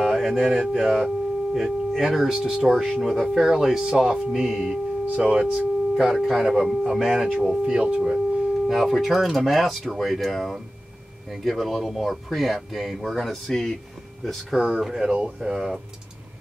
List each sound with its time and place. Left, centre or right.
0.0 s speech: centre
2.7 s speech: centre
3.0 s speech: centre
5.0 s speech: right
5.9 s speech: centre
8.6 s speech: centre
14.5 s speech: centre